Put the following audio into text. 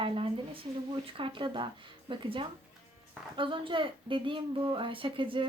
Değerlendirin. Şimdi bu üç kartla da bakacağım. Az önce dediğim bu şakacı.